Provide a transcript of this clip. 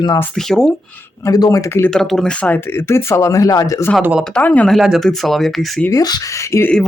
На Стихіру, відомий такий літературний сайт, тицала, не глядя, згадувала питання, не глядя, тицала в якийсь її вірш. І